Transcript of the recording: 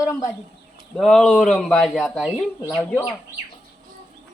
રમબાજી. દળો રમવા જાતા એમ? લાવજો.